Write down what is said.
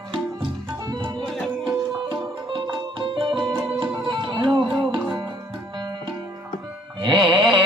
Hello.